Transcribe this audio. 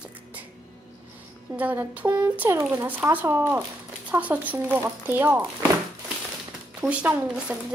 세트. 진짜 그냥 통째로 그냥 사서 준 것 같아요. 도시락 문구 세트.